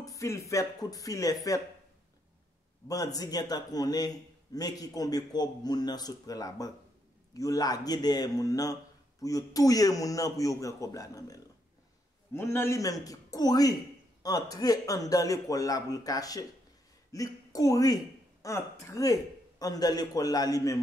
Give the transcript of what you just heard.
Fil fèt, kout filè fèt, bandi gentan konnen men ki konbe kòb moun nan sot pran labank. Yo lage dèyè moun nan pou yo touye moun nan pou yo pran kòb la nan men l. Moun nan li menm ki kouri antre anndan lekòl la pou l kache, li kouri antre anndan lekòl la li menm.